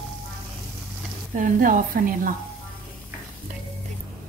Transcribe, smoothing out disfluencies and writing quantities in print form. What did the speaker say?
இப்போ வந்து ஆஃப் பண்ணிடலாம்.